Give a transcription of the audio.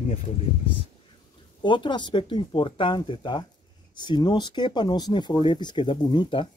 Nephrolepis. Otro aspekto importante ta, si nos ke pa nos Nephrolepis keda bunita.